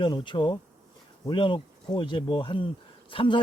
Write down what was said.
올려놓죠. 올려놓고 이제 뭐 한 3,